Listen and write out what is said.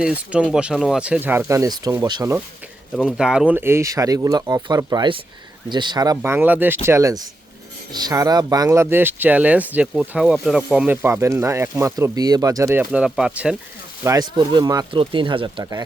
Strong বসানো আছে, Jharkhand strong বসানো এবং দারুণ এই শাড়িগুলো অফার প্রাইস, যে সারা বাংলাদেশ চ্যালেঞ্জ, সারা বাংলাদেশ চ্যালেঞ্জ যে কোথাও আপনারা কমে পাবেন না, একমাত্র বিয়ে বাজারে আপনারা পাচ্ছেন। প্রাইস পড়বে মাত্র 3000 টাকা।